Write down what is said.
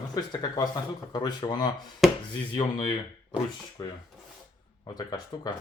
Ну, щось така класна штука, коротше, воно зі зйомною ручечкою. Отака штука.